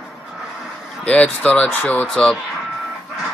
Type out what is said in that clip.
Yeah, I just thought I'd show what's up.